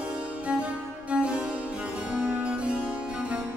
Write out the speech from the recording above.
(no speech)